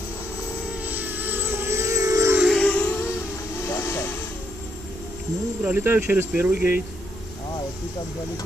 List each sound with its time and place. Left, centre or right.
0.8 s a sound: right
2.5 s music: centre
3.6 s vehicle: left
5.6 s speech: right